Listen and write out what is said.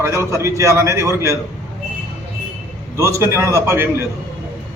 ప్రజలకు సర్వీస్ చేయాలనేది ఎవరికి లేదు. దోచుకొని తినడం తప్ప ఏం లేదు.